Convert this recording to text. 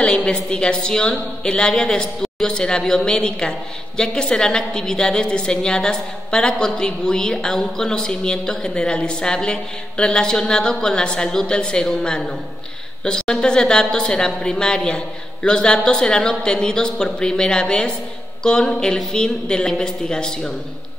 La investigación, el área de estudio será biomédica, ya que serán actividades diseñadas para contribuir a un conocimiento generalizable relacionado con la salud del ser humano. Las fuentes de datos serán primaria. Los datos serán obtenidos por primera vez con el fin de la investigación.